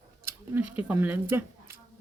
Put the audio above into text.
মিষ্টি কম লাগছে।